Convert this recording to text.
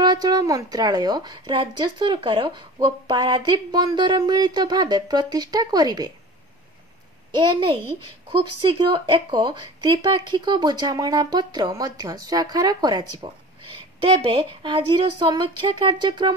ଚଳାଚଳ ମନ୍ତ୍ରାଳୟ, ରାଜ୍ୟ ସରକାର ଓ ପାରାଦୀପ ବନ୍ଦର ମିଳିତ ଭାବେ ପ୍ରତିଷ୍ଠା କରିବେ। ଏନେଇ ଖୁବଶୀଘ୍ର ଏକ ତ୍ରିପାକ୍ଷିକ ବୁଝାମଣାପତ୍ର ମଧ୍ୟ ସ୍ୱାକ୍ଷର କରାଯିବ। ତେବେ ଆଜିର ସମୀକ୍ଷା କାର୍ଯ୍ୟକ୍ରମ।